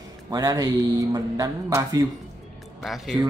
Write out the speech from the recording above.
Ngoài ra thì mình đánh 3 Field. 3 Field.